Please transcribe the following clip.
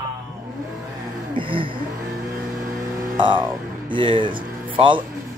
Oh, yes. Follow.